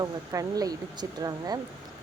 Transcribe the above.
அவங்க கண்ணில் இடிச்சிடுறாங்க.